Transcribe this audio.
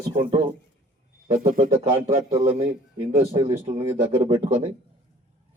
చేసుకుంటూ పెద్ద పెద్ద కాంట్రాక్టర్లని, ఇండస్ట్రియలిస్టులని దగ్గర పెట్టుకొని.